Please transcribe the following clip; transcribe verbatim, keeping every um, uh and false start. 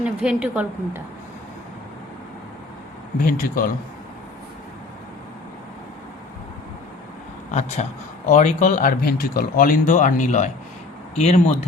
Ventricle কোনটা? Ventricle. আচ্ছা, oracle আর ventricle, অলিন্দ আর নিলয়, এর মধ্যে।